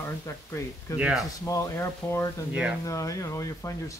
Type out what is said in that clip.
Aren't that great because it's a small airport, and then you know, you find yourself.